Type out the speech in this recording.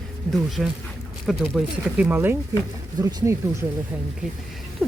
Дуже подобається. Такий маленький, зручний, дуже легенький. Тут